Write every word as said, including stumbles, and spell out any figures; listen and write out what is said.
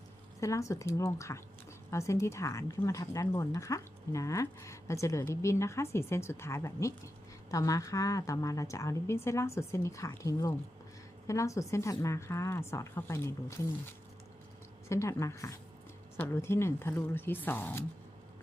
เส้นล่างสุดทิ้งลงค่ะ เอาเส้นที่ฐานขึ้นมาทับด้านบนนะคะนะ เราจะเหลือริบบิ้นนะคะสี่เส้นสุดท้ายแบบนี้ ต่อมาค่ะ ต่อมาเราจะเอาริบบิ้นเส้นล่างสุดเส้นนี้ค่ะทิ้งลง เส้นล่างสุดเส้นถัดมาค่ะ สอดเข้าไปในรูที่หนึ่ง เส้นถัดมาค่ะ สอดรูที่หนึ่งทะลุรูที่สอง